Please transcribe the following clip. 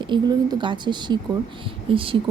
এগুলো কিন্তু গাছের শিকড়, এই শিকড়।